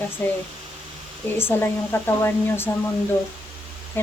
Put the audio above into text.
Kasi iisa lang yung katawan nyo sa mundo.